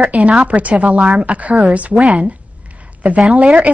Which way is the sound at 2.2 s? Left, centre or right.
Right.